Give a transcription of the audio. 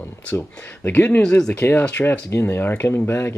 So the good news is the Chaos Traps, again, they are coming back.